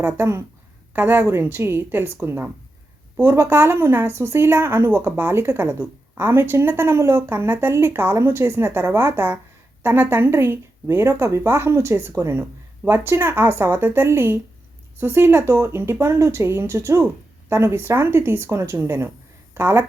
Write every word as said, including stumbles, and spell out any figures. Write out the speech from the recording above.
వ్రతం కథ గురించి తెలుసుకుందాం. పూర్వకాలమున సుశీల అను ఒక బాలిక కలదు. ఆమె చిన్నతనములో కన్నతల్లి కాలము చేసిన తర్వాత తన తండ్రి వేరొక వివాహము చేసుకొనెను. వచ్చిన ఆ సవత తల్లి సుశీలతో ఇంటి పనులు చేయించుచు తను విశ్రాంతి తీసుకొనుచుండెను. కాల.